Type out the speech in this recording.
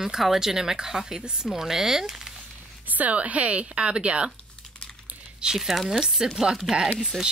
Collagen in my coffee this morning. So, hey, Abigail. She found this Ziploc bag, so